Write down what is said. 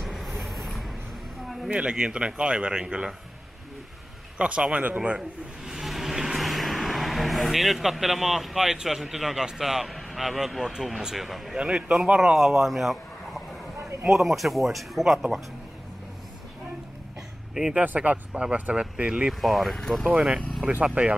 Mielenkiintoinen kaiverin kyllä. Kaksi avainta tulee. Niin nyt kattelemaan Kaitsua sen tytön kanssa tää World War II museota. Ja nyt on vara-avaimia muutamaksi vuodeksi hukattavaksi. Niin tässä 2 päivästä vettiin lipaarit. Tuo toinen oli sateen.